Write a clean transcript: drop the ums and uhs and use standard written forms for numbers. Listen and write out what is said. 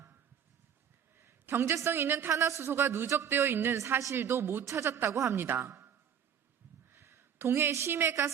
경제성 있는 탄화수소가 누적되어 있는 사실도 못 찾았다고 합니다. 동해 심해가스.